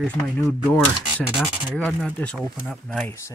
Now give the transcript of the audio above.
Here's my new door set up. I got not this open up nice.